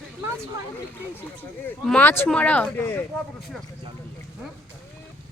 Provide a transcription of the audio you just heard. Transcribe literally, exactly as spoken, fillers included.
মাছ মারা।